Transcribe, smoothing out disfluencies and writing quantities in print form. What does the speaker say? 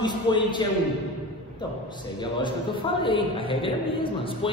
O expoente é 1? Então, segue a lógica que eu falei, a regra é a mesma.